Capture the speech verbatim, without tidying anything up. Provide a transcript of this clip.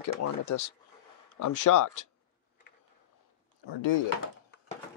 Get one at this. I'm shocked. Or do you?